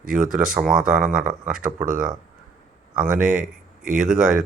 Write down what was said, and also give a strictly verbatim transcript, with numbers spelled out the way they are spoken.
ജീവിതത്തിലെ സമാധാനം നട നഷ്ടപ്പെടുക, അങ്ങനെ ഏത് കാര്യ.